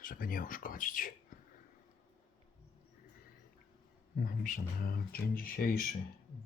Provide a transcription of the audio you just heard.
Żeby nie uszkodzić. Dobrze, na dzień dzisiejszy.